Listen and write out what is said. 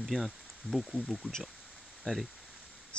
Bien à beaucoup, beaucoup de gens. Allez.